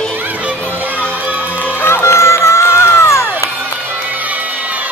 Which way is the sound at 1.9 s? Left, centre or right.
Left.